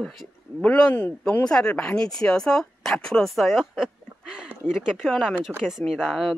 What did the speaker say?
물론 농사를 많이 지어서 다 풀었어요. 이렇게 표현하면 좋겠습니다.